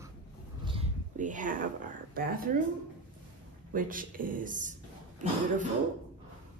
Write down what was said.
We have our bathroom, which is beautiful.